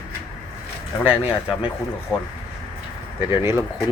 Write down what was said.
ครั้งแรกนี่อาจจะไม่คุ้นกับคน แต่เดี๋ยวนี้เริ่มคุ้น